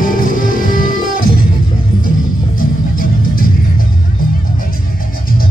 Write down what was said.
(no speech)